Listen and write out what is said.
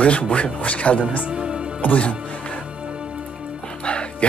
Buyurun, buyurun. Hoş geldiniz. Buyurun.